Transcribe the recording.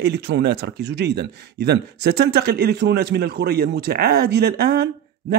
إلكترونات، ركزوا جيدا. إذا ستنتقل الإلكترونات من الكرية المتعادلة الآن.